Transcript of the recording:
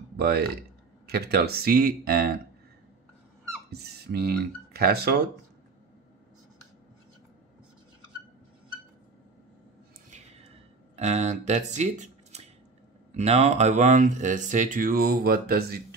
By capital C, and it's mean cathode. And that's it. Now I want to say to you what does it